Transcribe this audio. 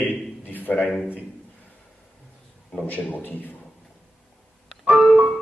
Differenti non c'è motivo.